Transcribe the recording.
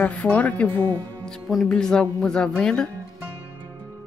Fora, que eu vou disponibilizar algumas à venda.